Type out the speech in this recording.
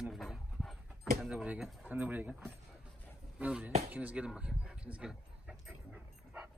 Sen de buraya gel. Sen de buraya gel. Sen de buraya gel. Gel buraya. İkiniz gelin bakayım. İkiniz gelin.